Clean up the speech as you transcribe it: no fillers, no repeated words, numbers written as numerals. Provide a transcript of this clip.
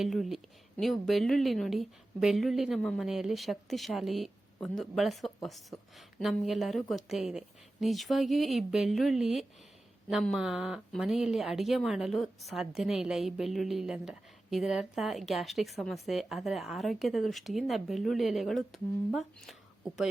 ಬೆಳ್ಳುಳ್ಳಿ, ನೀವು ಬೆಳ್ಳುಳ್ಳಿ ನೋಡಿ, ಬೆಳ್ಳುಳ್ಳಿ ನಮ್ಮ ಮನೆಯಲ್ಲಿ ಶಕ್ತಿಶಾಲಿ ಒಂದು ಬಳಸುವ ವಸ್ತು, ನಮಗೆಲ್ಲರೂ ಗೊತ್ತೇ ಇದೆ. ನಿಜವಾಗಿಯೂ ಈ ಬೆಳ್ಳುಳ್ಳಿ ನಮ್ಮ ಮನೆಯಲ್ಲಿ ಅಡುಗೆ ಮಾಡಲು ಸಾಧ್ಯನೇ ಇಲ್ಲ ಈ ಬೆಳ್ಳುಳ್ಳಿ ಇಲ್ಲಾಂದ್ರೆ. ಇದರರ್ಥ ಗ್ಯಾಸ್ಟ್ರಿಕ್ ಸಮಸ್ಯೆ. ಆದರೆ ಆರೋಗ್ಯದ ದೃಷ್ಟಿಯಿಂದ ಬೆಳ್ಳುಳ್ಳಿ ಎಲೆಗಳು ತುಂಬ ಉಪಯೋಗ.